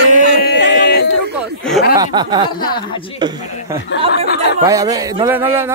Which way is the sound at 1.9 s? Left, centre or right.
Centre.